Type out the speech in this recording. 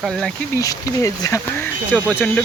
সকাল নাকি বৃষ্টি ভেজা, প্রচণ্ড।